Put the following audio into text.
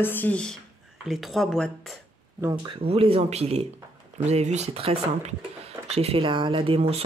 Voici les trois boîtes. Donc, vous les empilez. Vous avez vu, c'est très simple. J'ai fait la démo.